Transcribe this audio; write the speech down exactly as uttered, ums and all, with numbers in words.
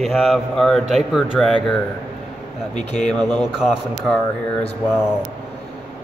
We have our diaper dragger that became a little coffin car here as well.